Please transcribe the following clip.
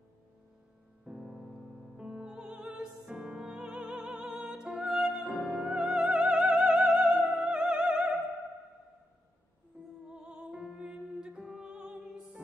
All suddenly the wind comes.